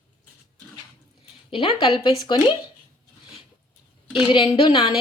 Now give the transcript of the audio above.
ఇలా కలిపేసుకొని ఇవి రెండు నానే.